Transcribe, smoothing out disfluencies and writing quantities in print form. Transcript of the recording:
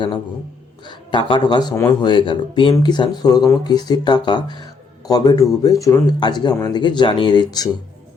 জানাবো, টাকা ঢোকার সময় হয়ে গেল। পিএম কিষাণ 16তম কিস্তির টাকা কবে ঢুকবে, চলুন আজকে আপনাদেরকে জানিয়ে দিচ্ছি।